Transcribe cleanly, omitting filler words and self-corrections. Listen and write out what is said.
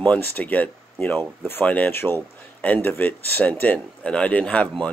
Months to get, you know, the financial end of it sent in. And I didn't have money.